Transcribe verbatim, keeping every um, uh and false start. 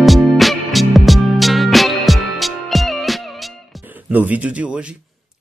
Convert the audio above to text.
No vídeo de hoje,